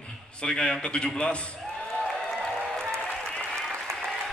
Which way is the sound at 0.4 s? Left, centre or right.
Left.